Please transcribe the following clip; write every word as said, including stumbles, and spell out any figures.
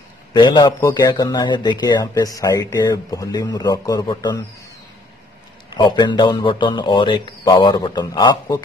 पहला आपको क्या करना है, देखिए यहाँ पे साइड है volume rocker button, up and down button और एक पावर बटन। आपको।